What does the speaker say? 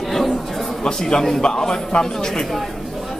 Ne? Was Sie dann bearbeitet haben entsprechend.